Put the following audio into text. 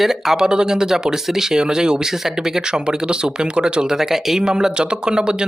আপাতত কিন্তু যা পরিস্থিতি সেই অনুযায়ী ওবিসি সার্টিফিকেট সম্পর্কিত সুপ্রিম কোর্টে চলতে থাকা এই মামলা যতক্ষণ না পর্যন্ত